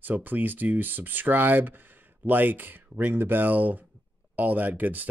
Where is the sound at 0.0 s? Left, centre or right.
Right.